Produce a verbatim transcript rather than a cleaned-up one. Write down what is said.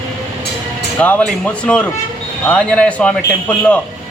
కావలి ముసునూరు ఆంజనేయ స్వామి టెంపుల్లో.